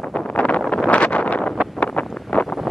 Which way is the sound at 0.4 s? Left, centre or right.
Left.